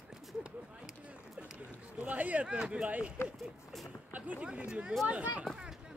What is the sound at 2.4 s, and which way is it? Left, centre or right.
Speech, centre.